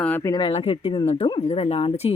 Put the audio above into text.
പിന്നെ വെള്ളം കെട്ടി നിന്നിട്ടും ഇത് വല്ലാണ്ട്.